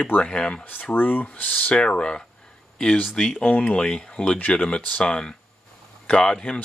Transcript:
Abraham, through Sarah, is the only legitimate son. God